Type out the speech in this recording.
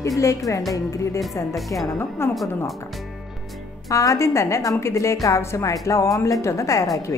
ഇതിലേക്ക് വേണ്ട ഇൻഗ്രീഡിയൻസ് എന്തൊക്കെയാണെന്നും നമുക്കൊന്ന് നോക്കാം. ആദ്യം തന്നെ നമുക്കിതിലേക്ക് ആവശ്യമായിട്ടുള്ള ഓംലെറ്റ് ഒന്ന് തയ്യാറാക്കി.